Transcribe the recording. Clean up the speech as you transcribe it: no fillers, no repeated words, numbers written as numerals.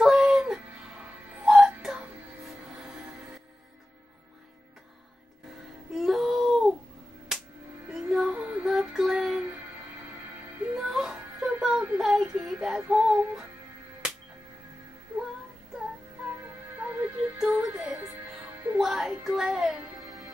Glenn! What the fuck? Oh my god. No! No, not Glenn. No, what about Maggie back home? What the heck? Why would you do this? Why, Glenn?